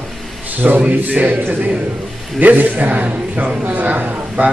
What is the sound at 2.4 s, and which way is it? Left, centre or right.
A woman's voice, right.